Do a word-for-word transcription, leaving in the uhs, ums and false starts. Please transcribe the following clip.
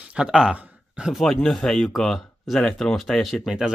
Hát A. Vagy növeljük az elektromos teljesítményt.